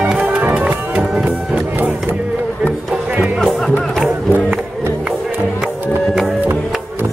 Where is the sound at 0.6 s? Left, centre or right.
Centre.